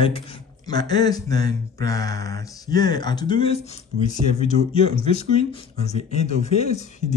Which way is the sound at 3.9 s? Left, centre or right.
Right.